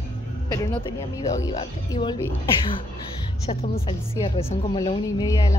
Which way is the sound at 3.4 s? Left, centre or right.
Centre.